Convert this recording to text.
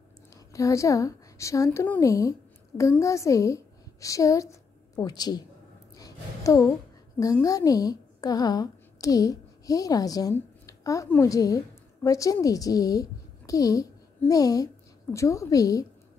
राजा शांतनु ने गंगा से शर्त पूछी तो गंगा ने कहा कि हे राजन, आप मुझे वचन दीजिए कि मैं जो भी।